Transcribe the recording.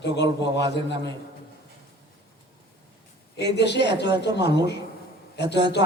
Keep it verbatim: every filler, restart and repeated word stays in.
এত গল্প ওয়াজের নামে। এই দেশে এত এত মানুষ, এত এত।